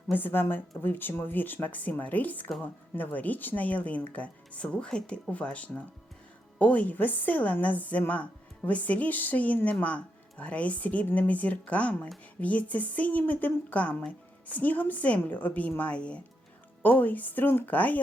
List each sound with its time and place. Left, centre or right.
0.1 s a woman's voice: left
16.8 s a woman's voice: left